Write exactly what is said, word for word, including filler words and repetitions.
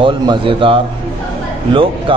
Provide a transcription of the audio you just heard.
मज़ेदार लोग का।